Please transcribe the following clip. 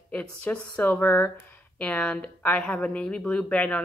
It's just silver, and I have a navy blue band on.